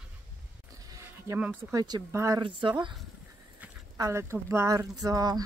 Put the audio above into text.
Ja mam, słuchajcie, bardzo, ale to bardzo.